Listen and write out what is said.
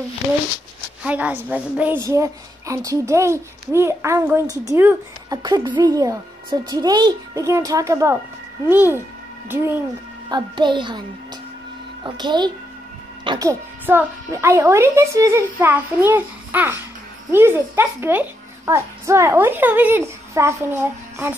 Hi guys, Brother Blaze here, and today I'm going to do a quick video. So today we're going to talk about me doing a bay hunt. Okay? Okay, so I ordered this Wizard Fafnir. Music, that's good. Alright, so I ordered a Wizard Fafnir and